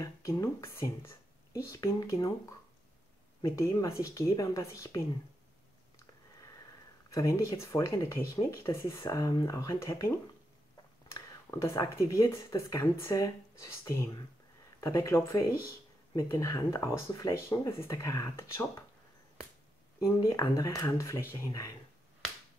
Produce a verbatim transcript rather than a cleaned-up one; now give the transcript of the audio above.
Genug sind. Ich bin genug mit dem, was ich gebe und was ich bin. Verwende ich jetzt folgende Technik, das ist ähm, auch ein Tapping und das aktiviert das ganze System. Dabei klopfe ich mit den Handaußenflächen, das ist der Karate-Chop, in die andere Handfläche hinein.